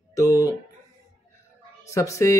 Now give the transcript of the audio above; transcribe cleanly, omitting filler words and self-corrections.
तो सबसे